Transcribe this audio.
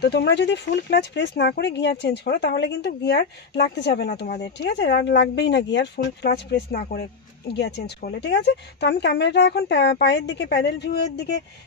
তো তোমরা যদি ফুল ক্লাচ প্রেস না করে গিয়ার চেঞ্জ করো তাহলে কিন্তু গিয়ার লাগতে যাবে না তোমাদের, ঠিক আছে? আর লাগবেই না গিয়ার ফুল ক্লাচ প্রেস না করে গিয়ার চেঞ্জ করলে, ঠিক আছে? তো আমি ক্যামেরাটা এখন পায়ের দিকে, প্যাডেল ভিউয়ের দিকে।